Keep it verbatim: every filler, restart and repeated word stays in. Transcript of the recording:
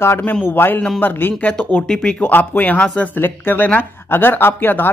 Card में mobile number link है तो O T P को आपको यहां से सिलेक्ट कर लेना है। अगर आपके आधार